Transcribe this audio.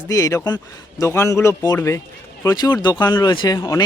দিয়ে এরকম দোকানগুলো পড়বে। প্রচুর দোকান রয়েছে, অনেক।